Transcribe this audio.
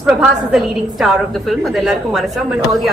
Prabhas is the leading star of the film, അത് എല്ലാവർക്കും മനസ്സിലാവും. But all the